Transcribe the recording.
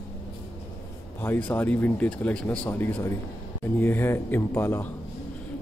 भाई सारी vintage collection है सारी की सारी। एंड ये है इम्पाला।